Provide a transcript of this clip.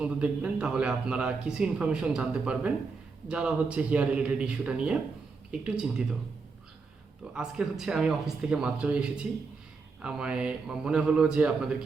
দেখবেন, তাহলে আপনারা কিছু ইনফরমেশন জানতে পারবেন যারা হচ্ছে হেয়ার রিলেটেড ইস্যুটা নিয়ে একটু চিন্তিত। তো আজকে হচ্ছে আমি অফিস থেকে মাত্রই এসেছি। আমায় মনে হলো যে আপনাদেরকে